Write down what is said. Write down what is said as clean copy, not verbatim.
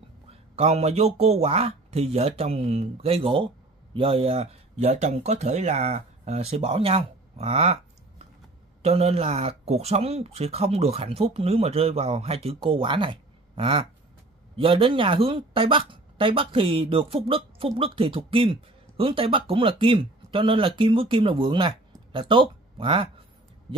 Còn mà vô cô quả thì vợ chồng gây gổ, rồi vợ chồng có thể là sẽ bỏ nhau. Cho nên là cuộc sống sẽ không được hạnh phúc nếu mà rơi vào hai chữ cô quả này. Giờ đến nhà hướng Tây Bắc, Tây Bắc thì được phúc đức, phúc đức thì thuộc kim, hướng Tây Bắc cũng là kim, cho nên là kim với kim là vượng này, là tốt.